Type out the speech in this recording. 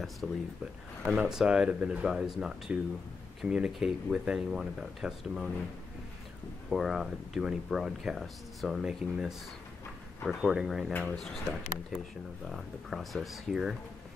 Has to leave, but I'm outside. I've been advised not to communicate with anyone about testimony or do any broadcasts, so I'm making this recording right now as just documentation of the process here.